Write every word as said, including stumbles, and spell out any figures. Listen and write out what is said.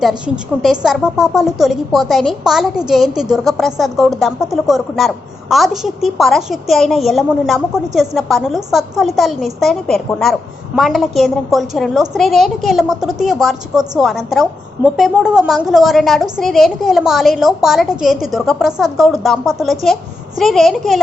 దర్శించుకుంటే సర్వపాపాలు తొలగిపోతాయని పాలటి జయంతి దుర్గప్రసాద్ గౌడ్ దంపతులు కోరుకున్నారు. ఆదిశక్తి పరాశక్తి అయిన ఎల్లమ్మను నమ్ముకుని చేసిన పనులు సత్ఫలితాలను ఇస్తాయని పేర్కొన్నారు. మండల కేంద్రం కొల్చారంలో శ్రీ రేణుక ఎల్లమ్మ తృతీయ వార్షికోత్సవం అనంతరం ముప్పై మూడవ మంగళవారం నాడు శ్రీ రేణుక ఎల్లమ్మ ఆలయంలో పాలట జయంతి దుర్గప్రసాద్ గౌడ్ దంపతులచే శ్రీ రేణుక.